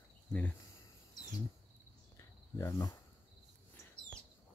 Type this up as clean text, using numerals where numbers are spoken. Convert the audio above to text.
Miren. Ya no.